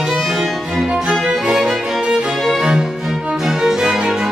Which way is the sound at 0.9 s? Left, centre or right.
Centre.